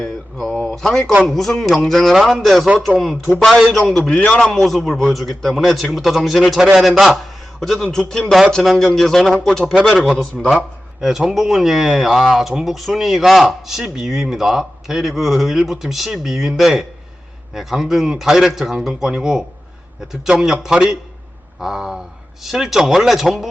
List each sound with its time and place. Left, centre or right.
0.0 s a sound: centre
0.8 s speech: centre
4.1 s a man's voice: left
4.4 s speech: centre
7.6 s speech: centre
8.3 s speech: centre
9.9 s a man's voice: centre